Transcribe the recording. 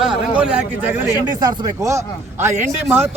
ರಂಗೋಲಿ ಹಾಕಿ ಜಾಗದಲ್ಲಿ ಎಂಡಿ ಸಾರಿಸಬೇಕು. ಆ ಎಂಡಿ ಮಹತ್ವ.